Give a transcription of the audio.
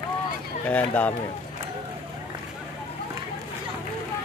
Ayan, dami.